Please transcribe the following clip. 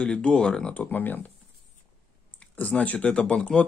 Или доллары на тот момент. Значит, эта банкнота.